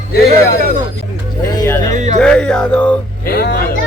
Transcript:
Jai Yadav. Jai Yadav.